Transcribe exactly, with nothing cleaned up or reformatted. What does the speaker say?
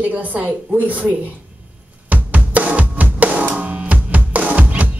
てください。 We Free。